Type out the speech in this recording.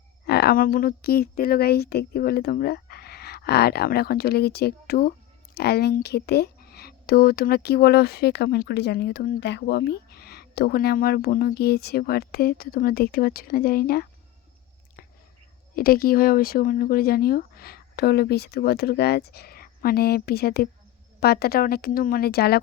আর আমার বোনও কিস দিল গাইস, দেখতে বলে তোমরা। আর আমরা এখন চলে গেছি একটু অ্যালেং খেতে। তো তোমরা কি বলো অবশ্যই কমেন্ট করে জানিও, তোমরা দেখবো আমি। তো ওখানে আমার বোনও গিয়েছে বাড়তে, তো তোমরা দেখতে পাচ্ছ কিনা জানি না। এটা কি হয় অবশ্যই কমেন্ট করে জানিও। ওটা হলো বিষাতি পাথর গাছ, মানে বিষাতি পাতাটা অনেক কিন্তু মানে জ্বালা।